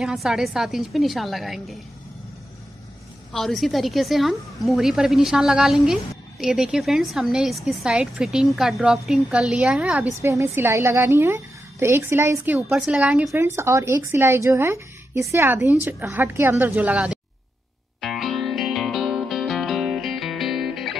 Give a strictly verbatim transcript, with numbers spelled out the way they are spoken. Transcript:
यहाँ साढ़े सात इंच पे निशान लगाएंगे और उसी तरीके से हम मोहरी पर भी निशान लगा लेंगे। ये देखिए फ्रेंड्स, हमने इसकी साइड फिटिंग का ड्राफ्टिंग कर लिया है। अब इस पे हमें सिलाई लगानी है, तो एक सिलाई इसके ऊपर से लगाएंगे फ्रेंड्स और एक सिलाई जो है इससे आधे इंच हट के अंदर जो लगा देंगे।